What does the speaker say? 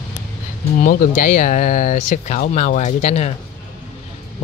Món cơm cháy xuất khẩu mau chú Chánh ha.